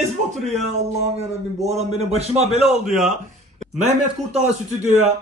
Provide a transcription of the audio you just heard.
Enes Batur ya, Allah'ım yarabbim, bu adam benim başıma bela oldu ya. Mehmet Kurtdağı stüdyoya.